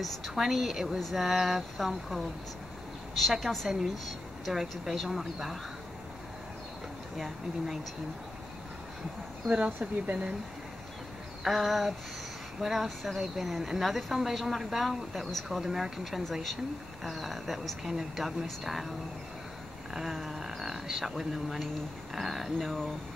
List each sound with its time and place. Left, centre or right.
0.3 s a woman's voice: centre
7.2 s speech: centre
9.5 s speech: right
11.4 s a woman's voice: centre
22.7 s speech: centre